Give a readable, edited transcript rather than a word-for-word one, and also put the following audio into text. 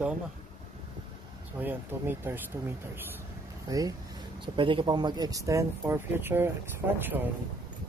Ano? So, ayan, 2 meters, 2 meters. Okay? So, pwede ka pang mag-extend for future expansion.